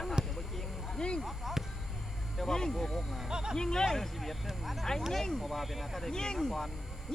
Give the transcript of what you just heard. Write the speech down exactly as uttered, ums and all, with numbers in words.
อาจจะบ่จริง ยิง แต่ว่าผมโกหกนะ ยิงเลย เรื่องชีวิตเรื่อง ไอ้ยิง เพราะว่าเป็นอะคาเดมี่มาก่อน